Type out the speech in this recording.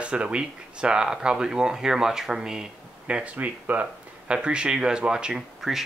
Of the week, so I probably won't hear much from me next week, but I appreciate you guys watching. Appreciate